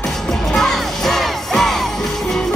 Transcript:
하나, 둘, 셋!